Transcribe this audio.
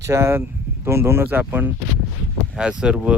च्या तोंडूनच आपण ह्या सर्व.